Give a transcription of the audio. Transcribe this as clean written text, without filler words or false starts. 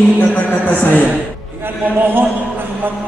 Kata-kata saya dengan memohon rahmat.